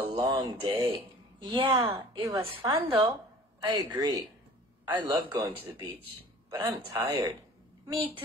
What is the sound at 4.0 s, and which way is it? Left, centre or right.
A woman's voice, centre.